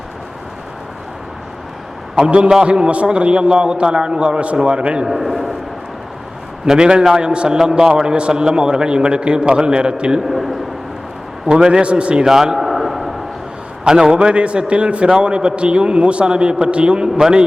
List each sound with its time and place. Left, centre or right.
2.1 s a man's voice: right
5.0 s a man's voice: centre
6.7 s a man's voice: right
10.2 s a man's voice: centre
11.4 s a man's voice: right
12.2 s a sound: centre
13.8 s a man's voice: centre